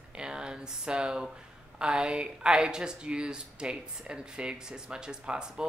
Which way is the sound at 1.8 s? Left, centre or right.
Centre.